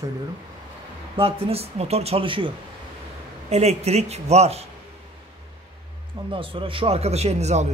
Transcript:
Söylüyorum. Baktınız motor çalışıyor. Elektrik var. Ondan sonra şu arkadaşı elinize alıyorsunuz.